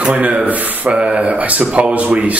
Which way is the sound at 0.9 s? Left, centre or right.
Right.